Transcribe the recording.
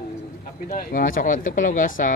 Warna coklat itu kalau nggak salah.